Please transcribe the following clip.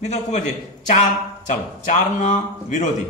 મિત્રો ખબર છે 4, ચાલો 4ના વિરોધી.